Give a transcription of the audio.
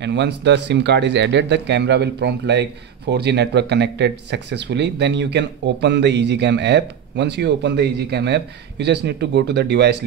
And once the SIM card is added, the camera will prompt like 4G network connected successfully. Then you can open the EZCam app. Once you open the EZCam app, you just need to go to the device